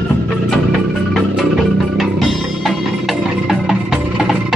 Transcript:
(no speech)